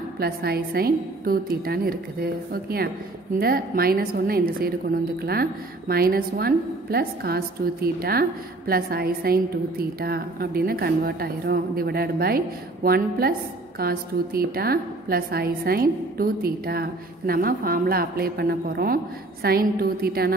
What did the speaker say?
Plus i sin 2 தீட்டான்னு இருக்குது. Okay, இந்த minus ஒன்னை இந்த சைடு கொண்டு வந்துக்கலாம். Minus 1 plus cos 2 theta plus i sin 2 theta அப்படின்னு கன்வெர்ட் ஆயிரும். Divided by 1 plus cos 2 theta plus i sin 2 theta. நம்ம ஃபார்முலா அப்ளை பண்ண போகிறோம். Sine two தீட்டானா.